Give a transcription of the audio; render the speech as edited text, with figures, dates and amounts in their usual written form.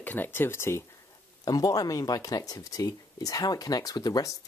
Connectivity. And what I mean by connectivity is how it connects with the rest of